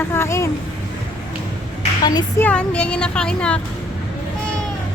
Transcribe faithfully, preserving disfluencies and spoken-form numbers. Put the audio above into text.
Kinakain. Panis yan. Hindi yan kinakain, nak.